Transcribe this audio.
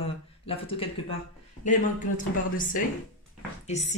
la photo quelque part. Là, il manque notre barre de seuil. Ici.